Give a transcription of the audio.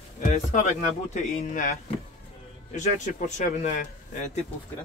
Schowek na buty i inne rzeczy potrzebne typu.